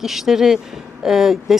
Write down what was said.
İşleri.